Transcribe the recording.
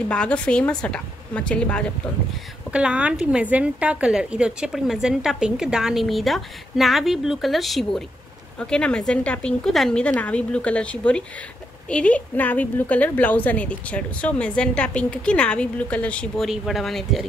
బాగా ఫేమస్ అట, మా చెల్లి బాగా చెప్తుంది. ఒకలాంటి మెజెంటా కలర్, ఇది వచ్చేప్పటికి మెజెంటా పింక్, దాని మీద navy blue colour shibori. ఓకేనా, మెజెంటా పింక్ దాని మీద navy blue colour shibori. ఇది navy blue colour blouse అనేది ఇచ్చాడు. సో మెజెంటా పింక్కి navy blue colour shibori ఇవ్వడం అనేది జరిగింది.